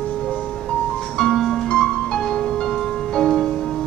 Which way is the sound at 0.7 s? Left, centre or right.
Centre.